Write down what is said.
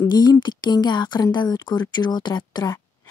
кийим тиккенге акырындап өткөрүп жүрүп отурат тура.